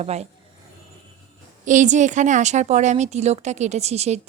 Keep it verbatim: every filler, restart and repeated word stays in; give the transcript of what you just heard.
পায়। এই যে এখানে আসার পরে আমি তিলকটা কেটেছি, সেই।